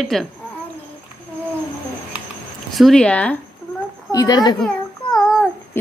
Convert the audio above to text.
सूर्या, इधर देखो।